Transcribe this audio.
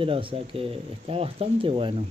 O sea que está bastante bueno.